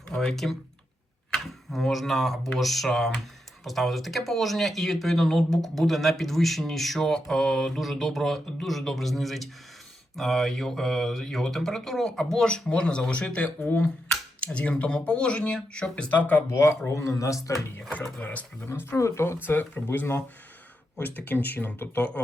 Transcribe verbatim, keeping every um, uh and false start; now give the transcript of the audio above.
Яким можна або ж поставити в таке положення, і відповідно ноутбук буде на підвищенні, що е, дуже добре, дуже добре знизить е, його, його температуру, або ж можна залишити у зігнутому положенні, щоб підставка була ровно на столі. Якщо зараз продемонструю, то це приблизно ось таким чином. Тобто